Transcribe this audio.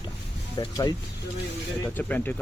Back side, এটা হচ্ছে প্যান্টের।